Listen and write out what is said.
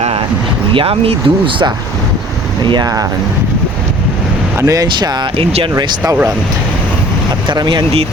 Yummy Dosa. Ayan. Ano yan siya? Indian restaurant. At karamihan dito